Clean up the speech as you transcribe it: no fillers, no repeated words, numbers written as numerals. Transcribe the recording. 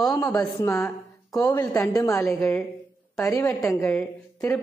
ஓம பஸ்மா, கோவில் தண்டு மாலைகள், பரிவட்டங்கள்,